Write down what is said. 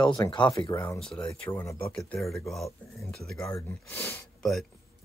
And coffee grounds that I throw in a bucket there to go out into the garden. But